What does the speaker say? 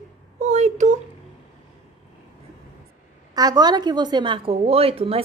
8. Agora que você marcou 8, nós